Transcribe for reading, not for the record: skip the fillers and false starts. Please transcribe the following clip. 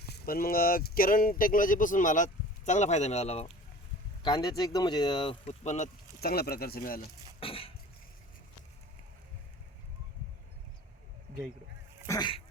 पण मग किरण टेक्नॉलॉजीपासून मला चांगला फायदा मिळाला बा. कांद्याचं एकदम म्हणजे उत्पन्न चांगल्या प्रकारचं मिळालं. घ्या इकडं.